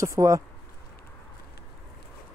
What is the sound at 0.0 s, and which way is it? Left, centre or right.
Speech, right.